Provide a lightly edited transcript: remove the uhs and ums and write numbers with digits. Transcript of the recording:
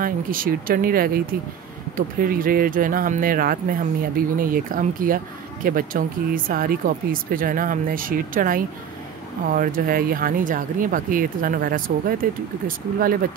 इनकी शीट चढ़नी रह गई थी। तो फिर ये जो है ना हमने रात में हम मियाँ बीवी ने ये काम किया कि बच्चों की सारी कॉपीज़ पे जो है ना हमने शीट चढ़ाई और जो है ये हानि जाग रही है। बाकी ये तो वगैरह सो गए थे क्योंकि स्कूल वाले बच्चे।